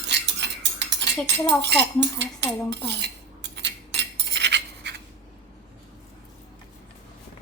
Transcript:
พริกที่เราโขลกนะคะ ใส่ลงไป